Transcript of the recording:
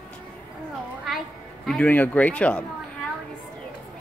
Oh, You're doing a great job. I don't know how to steer.